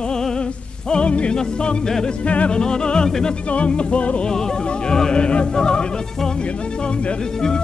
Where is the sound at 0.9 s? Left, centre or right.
Left.